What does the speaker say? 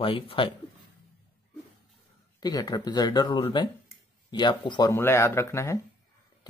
Y5। ठीक है, trapezoidal rule में ये आपको फॉर्मूला याद रखना है।